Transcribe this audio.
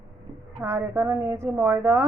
আর এখানে নিয়েছি ময়দা।